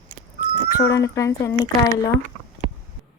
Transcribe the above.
చూడండి ఫ్రెండ్స్ ఎన్ని కాయలు.